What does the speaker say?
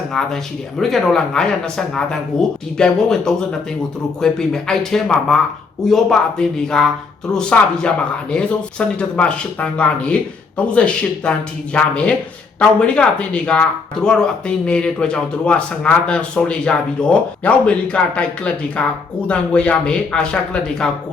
သန်းရှိတယ်။ American ဒေါ်လာ925သန်းကိုဒီပြိုင်ပွဲဝင်32သင်းကိုသူတို့ခွဲပေးမယ်။အဲ့ထဲမှာမှဥရောပအသင်းတွေကသူတို့စပြီးရမှာကအနည်းဆုံး12.8သန်းကနေ38သန်းထိရမယ်။တောင်အမေရိကအသင်းတွေကသူတို့ကတော့အသင်းနည်းတဲ့အတွက်ကြောင့်သူတို့က15သန်း solid ရပြီးတော့မြောက်အမေရိကတိုက်ကလပ်တွေက9သန်းခွဲရမယ်။အာရှကလပ်တွေက